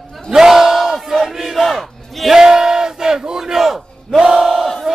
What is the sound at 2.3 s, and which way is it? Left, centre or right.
Battle cry, centre.